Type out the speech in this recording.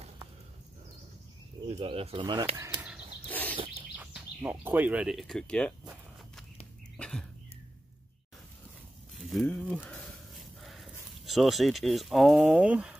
Leave that there for a minute. Not quite ready to cook yet. Do. Sausage is on.